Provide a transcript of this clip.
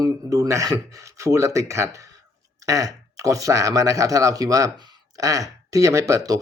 ดูนาน พูดแล้วติดขัด อ่ะกด3มานะครับ ถ้าเราคิดว่า อ่ะที่ยังไม่เปิดตัว